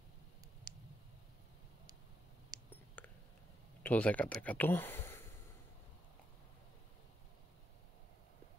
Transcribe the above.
Το 10%.